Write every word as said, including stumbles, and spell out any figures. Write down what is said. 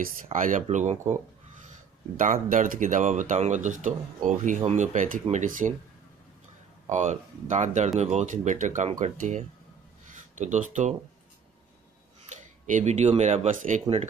आज आप लोगों को दांत दर्द की दवा बताऊंगा दोस्तों, वो भी होम्योपैथिक मेडिसिन, और दांत दर्द में बहुत ही बेटर काम करती है। तो दोस्तों ये वीडियो मेरा बस एक मिनट।